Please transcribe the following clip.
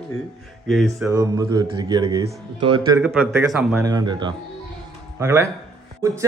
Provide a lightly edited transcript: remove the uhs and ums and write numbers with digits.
Guys, അത് ഉമ്മ തോറ്റിരിക്കുകയാണ് guys. തോറ്റവർക്ക് പ്രത്യേക സമ്മാനങ്ങളുണ്ട് കേട്ടോ മക്കളെ. പൂച്ച.